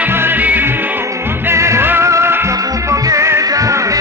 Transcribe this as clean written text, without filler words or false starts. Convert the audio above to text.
Mwalimu, hongera. Twakupongeza.